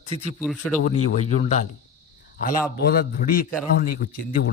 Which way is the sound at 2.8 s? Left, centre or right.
Left.